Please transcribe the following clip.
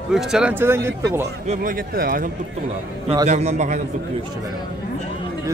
O'kchalanchadan ketdi bular. Yo'q, bular ketdi, aytilib turibdi bular. 7,5dan baho aytilib turibdi o'kchalar.